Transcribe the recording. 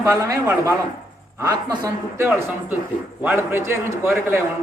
బలమే వాళ్ళ బలం, ఆత్మ సంతృప్తే వాళ్ళ సంతృప్తి. వాళ్ళ ప్రత్యేకించి కోరికలే ఉండవు.